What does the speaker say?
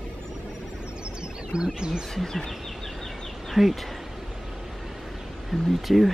Come out, you can see the height. And they do